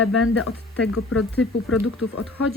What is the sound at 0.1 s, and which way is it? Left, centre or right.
Speech, left.